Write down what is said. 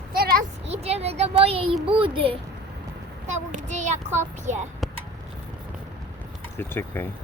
Teraz idziemy do mojej budy. Tam, gdzie ja kopię. Ty czekaj.